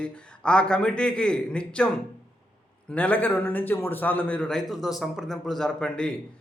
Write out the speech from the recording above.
ఆ కమిటీకి నిత్యం నెలకి 2 నుంచి 3 సార్లు మీరు రైతులతో సంప్రదింపులు జరపండి.